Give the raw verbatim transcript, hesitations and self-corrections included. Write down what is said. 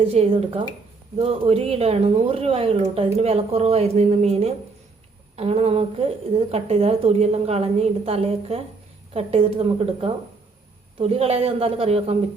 ചെയ്തെടുക്കാം. ഇത് ഒരു കിലോ ആണ്, നൂറ് രൂപയേ ഉള്ളൂ കേട്ടോ. ഇതിന് വില കുറവായിരുന്നു ഇന്ന് മീൻ. അങ്ങനെ നമുക്ക് ഇത് കട്ട് ചെയ്താൽ തൊലിയെല്ലാം കളഞ്ഞ് ഇതിന്റെ തലയൊക്കെ കട്ട് ചെയ്തിട്ട് നമുക്ക് എടുക്കാം. തൊലി കളയാതെ എന്തായാലും കറി വെക്കാൻ പറ്റും.